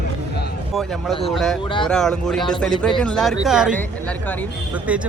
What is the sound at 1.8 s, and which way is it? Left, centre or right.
Speech, centre.